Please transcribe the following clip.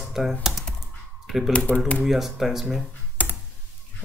सकता है, triple equal to भी आ सकता है इसमें।